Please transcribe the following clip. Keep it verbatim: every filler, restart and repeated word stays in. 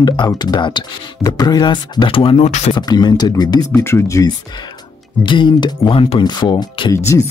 Out that the broilers that were not supplemented with this beetroot juice gained one point four kilograms.